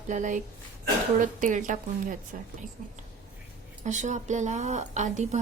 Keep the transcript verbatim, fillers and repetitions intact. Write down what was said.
आपल्याला एक थोडं तेल टाकून घ्यायचं आहे. एक मिनिट. असं आपल्याला आधी.